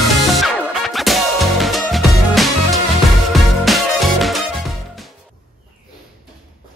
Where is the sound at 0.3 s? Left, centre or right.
Centre.